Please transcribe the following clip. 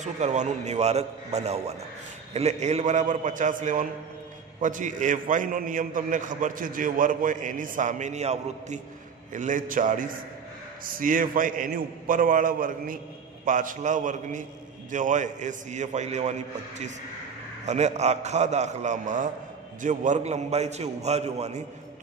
શું કરવાનું? નિવારક બનાવવાના. એટલે એલ બરાબર 50 લેવાનું. પછી એફઆઈનો નિયમ તમને ખબર છે, જે વર્ગ હોય એની સામેની આવૃત્તિ એટલે 40. સીએફઆઈ એની ઉપરવાળા વર્ગની પાછલા વર્ગની જે હોય એ સીએફઆઈ લેવાની 25. અને આખા દાખલામાં જે વર્ગ લંબાઈ છે ઊભા જોવાની.